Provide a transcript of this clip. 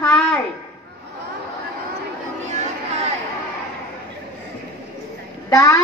Khai. Da.